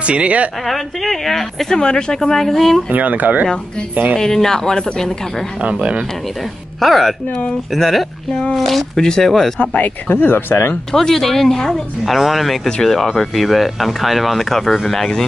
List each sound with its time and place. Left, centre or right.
0.0 s speech: right
0.7 s speech: centre
1.7 s speech: centre
2.1 s speech: centre
2.9 s speech: right
4.2 s speech: centre
5.6 s speech: right
6.8 s speech: centre
9.0 s speech: centre
9.6 s speech: left
10.1 s speech: left
10.9 s speech: centre
12.0 s speech: centre